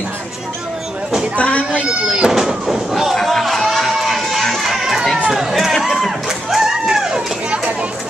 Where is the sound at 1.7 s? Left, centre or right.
Right; by 5.0 s centre.